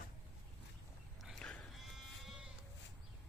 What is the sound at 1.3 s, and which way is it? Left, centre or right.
Sheep, centre.